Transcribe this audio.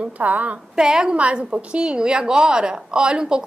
Tá? Pego mais um pouquinho e agora olho um pouco.